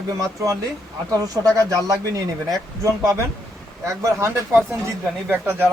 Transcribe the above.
মাত্র অনলি 1800 টাকা। যার লাগবে নিয়ে নেবেন, একজন পাবেন, একবার 100% জিতবেন এই ব্যাগটা যারা।